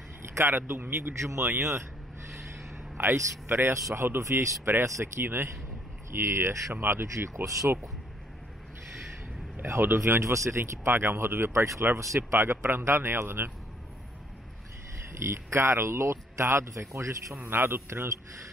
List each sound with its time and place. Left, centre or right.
0.4 s speech: right
0.7 s speech: right
1.2 s speech: right
3.0 s speech: right
4.8 s speech: right
5.2 s speech: right
6.7 s speech: right
7.7 s speech: right
9.7 s speech: right
9.9 s speech: right
10.6 s speech: right
15.1 s speech: right
17.5 s speech: right
17.7 s speech: right